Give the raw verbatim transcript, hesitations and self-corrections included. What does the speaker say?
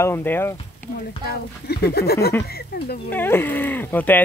Un dedo. Molestado. Ustedes.